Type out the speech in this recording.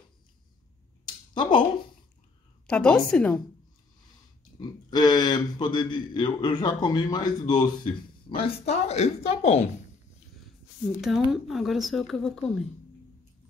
Tá bom. Tá doce, não? É, poderia, eu já comi mais doce, mas tá, ele tá bom. Então, agora sou eu que eu vou comer.